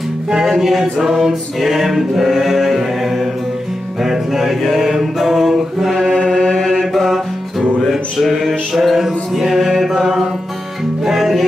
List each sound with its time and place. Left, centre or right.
0.5 s a capella: centre
4.0 s mantra: centre
6.1 s chant: centre
6.5 s mantra: centre
9.0 s chant: centre
11.1 s music: centre